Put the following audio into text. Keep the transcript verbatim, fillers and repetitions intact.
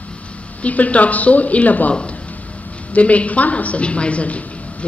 People talk so ill about them. They make fun of such miserly people.